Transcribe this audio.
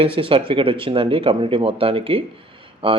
Certificate వచ్చిందండి community మొత్తానికి.